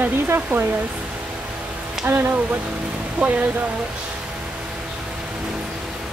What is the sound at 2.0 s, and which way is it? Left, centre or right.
Speech, right.